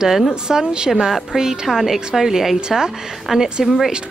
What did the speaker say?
Sun Shimmer Pre-Tan Exfoliator, and it's enriched